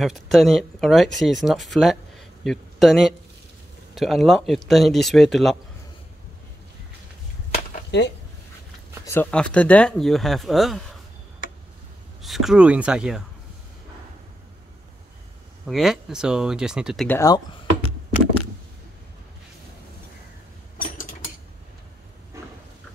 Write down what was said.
Have to turn it. Alright, see, it's not flat. You turn it to unlock, you turn it this way to lock. Okay, so after that you have a screw inside here. Okay, so just need to take that out.